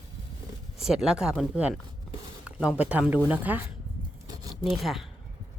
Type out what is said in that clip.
เสร็จแล้วค่ะเพื่อนๆ ลองไปทำดูนะคะ นี่ค่ะ